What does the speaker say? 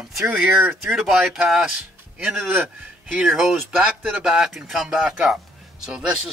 Through here, through the bypass, into the heater hose, back to the back, and come back up. So this is